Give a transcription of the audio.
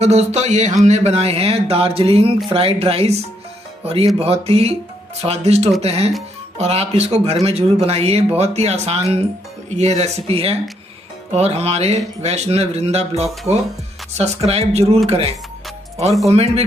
तो दोस्तों ये हमने बनाए हैं दार्जिलिंग फ्राइड राइस और ये बहुत ही स्वादिष्ट होते हैं और आप इसको घर में ज़रूर बनाइए। बहुत ही आसान ये रेसिपी है। और हमारे वैष्णव वृंदा ब्लॉग को सब्सक्राइब ज़रूर करें और कमेंट भी।